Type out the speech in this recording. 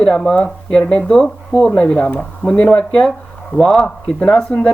ವಿರಾಮ, ಎರಡನೇದ್ದು ಪೂರ್ಣ ವಿರಾಮ. ಮುಂದಿನ ವಾಕ್ಯ, ವಾಹ್ ಕಿತನಾ ಸುಂದರ್.